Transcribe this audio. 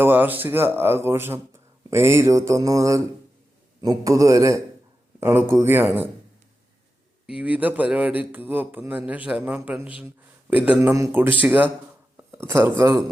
വാർഷിക ആഘോഷം മെയ് 21 മുതൽ 30 വരെ നടക്കുകയാണ്. വിവിധ പരിപാടികൾക്കൊപ്പം തന്നെ ക്ഷേമ പെൻഷൻ വിതരണം, കുടിശ്ശിക സർക്കാർ.